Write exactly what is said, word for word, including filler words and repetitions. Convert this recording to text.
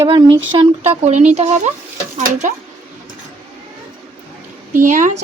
এবার মিক্সনটা করে নিতে হবে আলুটা, পেঁয়াজ।